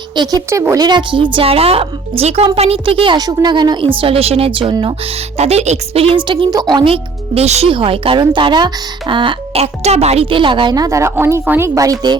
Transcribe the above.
এক্ষেত্রে বলে রাখি, যারা যে কোম্পানির থেকেই আসুক না কেন ইনস্টলেশনের জন্য, তাদের এক্সপিরিয়েন্সটা কিন্তু অনেক বেশি হয়, কারণ তারা একটা বাড়িতে লাগায় না, তারা অনেক অনেক বাড়িতে।